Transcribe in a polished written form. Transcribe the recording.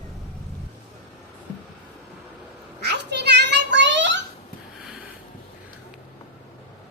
আসবি না আমার বই।